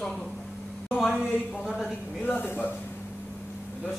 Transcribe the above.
সম্ভব নয়। আমি এই কথাটা ঠিক মেলাতে পারছি না।